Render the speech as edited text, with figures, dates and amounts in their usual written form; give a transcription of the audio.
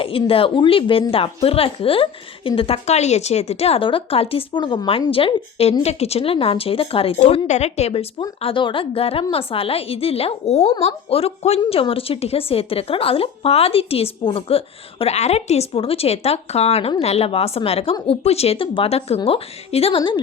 இந்த உள்ளி வெந்தா பிறகு இந்த தக்காளியை சேர்த்துட்டு அதோட 1/4 டீஸ்பூனுக்கு மஞ்சள், எந்த கிச்சனில் நான் செய்த கறி 1.5 டேபிள் ஸ்பூன், அதோட கரம் மசாலா, இதில் ஓமம் ஒரு கொஞ்சம் ஒரு சிட்டிகை சேர்த்துருக்கிறேன். அதில் பாதி டீஸ்பூனுக்கு ஒரு அரை டீஸ்பூனுக்கு சேர்த்தா காணும், நல்ல வாசமாக இருக்கும். உப்பு சேர்த்து வதக்குங்கோ. இதை வந்து